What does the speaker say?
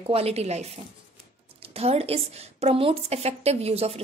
Quality life है। Third is promotes effective use of